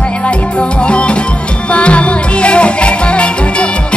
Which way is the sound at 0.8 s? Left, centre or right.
Left.